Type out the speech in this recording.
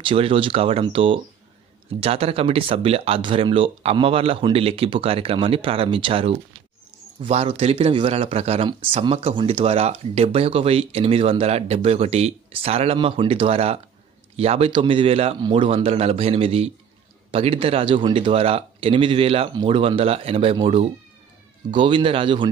చివరి రోజు కావడంతో జాతర కమిటీ సభ్యుల ఆధ్వర్యంలో అమ్మవార్ల హుండీ లెక్కింపు కార్యక్రమాన్ని ప్రారంభించారు. వారు తెలిపిన వివరాల ప్రకారం సమ్మక్క హుండీ ద్వారా 71,871, సారలమ్మ హుండీ ద్వారా 59,348, పగిడిద్దరాజు హుండీ ద్వారా 8,383, గోవిందరాజు హుండీ.